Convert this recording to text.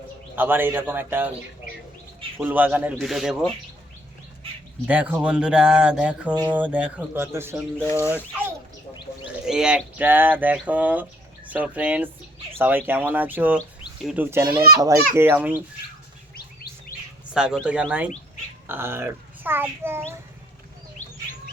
আবার এইরকম একটা ফুল বাগানের ভিডিও দেব। দেখো বন্ধুরা, দেখো দেখো কত সুন্দর এই একটা দেখো। সো ফ্রেন্ডস, সবাই কেমন আছো? ইউটিউব চ্যানেলে সবাইকে আমি স্বাগত জানাই। আর।